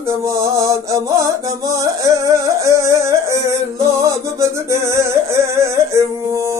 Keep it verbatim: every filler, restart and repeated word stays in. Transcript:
Aman aman aman la.